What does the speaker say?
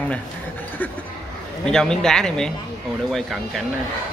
Nè. Mày cho miếng đá đi mẹ. Ồ, để quay cận cảnh nè.